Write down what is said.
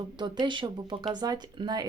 Тобто те, щоб показати на.